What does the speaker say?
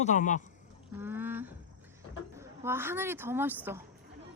다 막. 와, 하늘이 더 멋있어.